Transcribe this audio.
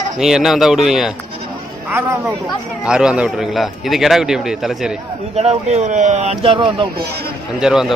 நீங்கள் என்ன வந்தால் விடுவீங்க? 6 ரூபா வந்தால் விட்டுருவோம். 6 ரூபா வந்தால் விட்டுருவீங்களா? இது கெடா குட்டி எப்படி தலைச்சேரி? இது கடை விட்டு ஒரு 5-6 ரூபா வந்தால் விட்டுருவோம். 5 ரூபா வந்தால்.